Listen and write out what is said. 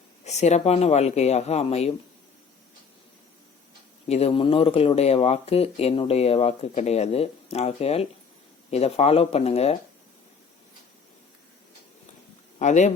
சிறப்பான வாழ்க்கையாக அமையும். இது முன்னோர்களுடைய வாக்கு, என்னுடைய வாக்கு கிடையாது. ஆகையால் இதை ஃபாலோ பண்ணுங்கள். அதே.